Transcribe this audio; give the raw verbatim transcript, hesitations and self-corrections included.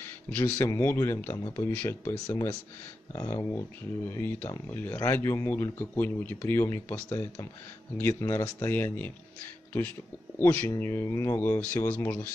G S M модулем там оповещать по эс эм эс, а, вот, и там или радиомодуль какой-нибудь, и приемник поставить там где-то на расстоянии. То есть очень много всевозможных.